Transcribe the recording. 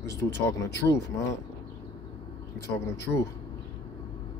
This dude talking the truth, man. He talking the truth.